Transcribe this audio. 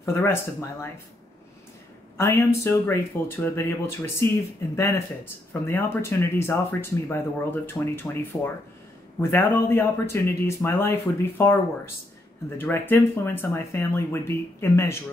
for the rest of my life. I am so grateful to have been able to receive and benefit from the opportunities offered to me by the world of 2024. Without all the opportunities, my life would be far worse, and the direct influence on my family would be immeasurable.